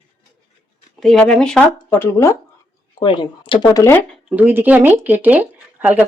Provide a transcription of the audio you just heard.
তো এইভাবে আমি সব পটলগুলো করে নেব। তো পটলের দুই দিকে আমি কেটে হালকা।